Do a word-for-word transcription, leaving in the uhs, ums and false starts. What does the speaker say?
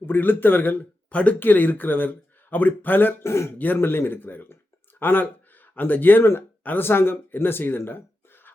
இப்படி இழுத்தவர்கள், படுக்கையில் இருக்கிறவர், அப்படி பலர் ஜேர்மன்லேயும் இருக்கிறார்கள். ஆனால் அந்த ஜேர்மன் அரசாங்கம் என்ன செய்யுதுன்னா,